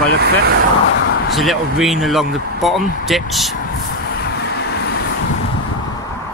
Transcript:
By the look of it. There's a little ring along the bottom ditch.